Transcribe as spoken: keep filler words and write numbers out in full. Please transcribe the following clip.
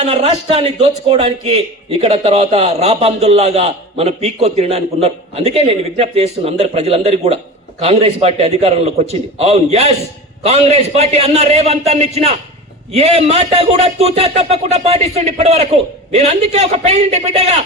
రాష్ట్రాన్ని దోచుకోవడానికి ఇక్కడ తర్వాత రాబందుల్లాగా మనం పీక్కో తినడానికి ఉన్నారు. అందుకే నేను విజ్ఞప్తి చేస్తున్న అందరి ప్రజలందరికీ కూడా, కాంగ్రెస్ పార్టీ అధికారంలోకి వచ్చింది. అవును, ఎస్, కాంగ్రెస్ పార్టీ అన్న రేవంత్ అన్న ఇచ్చిన ఏ మాట కూడా తూచా తప్పకుండా పాటిస్తుంది ఇప్పటి వరకు. నేను అందుకే ఒక పేదింటి బిడ్డగా.